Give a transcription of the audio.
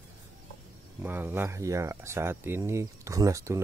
Malah ya saat ini tunas-tunas.